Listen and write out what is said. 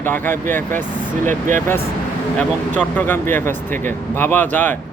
Dhaka VFS, Sylhet VFS এবং Chittagong VFS থেকে। ভাবা যায়।